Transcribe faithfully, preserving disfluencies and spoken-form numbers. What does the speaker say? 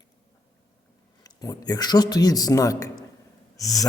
От, якщо стоїть знак.